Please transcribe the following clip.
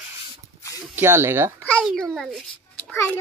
क्या लेगा? फल।